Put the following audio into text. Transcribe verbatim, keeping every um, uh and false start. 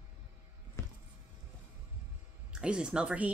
I usually smell for heat.